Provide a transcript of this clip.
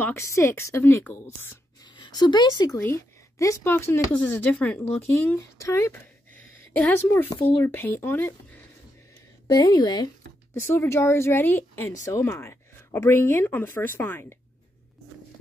Box 6 of nickels. So basically, this box of nickels is a different looking type. It has more fuller paint on it. But anyway, the silver jar is ready, and so am I. I'll bring it in on the first find.